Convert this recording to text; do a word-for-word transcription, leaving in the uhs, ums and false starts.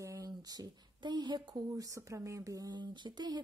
Ambiente, tem recurso para meio ambiente, tem